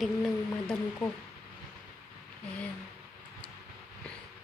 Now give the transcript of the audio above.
Ng madam ko. Ayan.